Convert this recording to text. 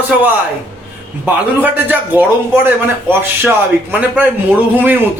সবাই বালুরঘাটে যা গরম পড়ে মানে অস্বাভাবিক, মানে প্রায় মরুভূমির মতো।